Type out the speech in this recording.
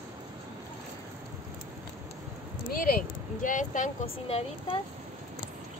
Miren, ya están cocinaditas.